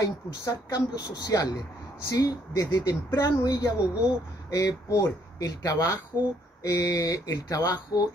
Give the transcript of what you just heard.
Impulsar cambios sociales, ¿sí? Desde temprano ella abogó por el trabajo.